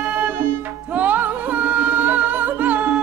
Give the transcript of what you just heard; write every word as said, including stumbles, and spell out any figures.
تو.